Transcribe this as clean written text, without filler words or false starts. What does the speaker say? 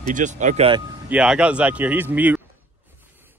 He just, okay. Yeah, I got Zach here. He's mute.